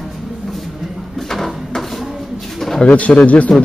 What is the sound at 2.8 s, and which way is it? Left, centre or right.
Speech, left.